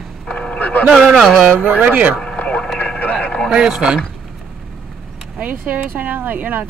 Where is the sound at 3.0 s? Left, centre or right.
Left.